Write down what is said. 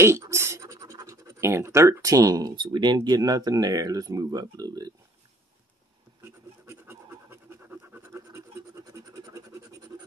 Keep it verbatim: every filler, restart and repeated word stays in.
eight, and thirteen. So we didn't get nothing there. Let's move up a little bit.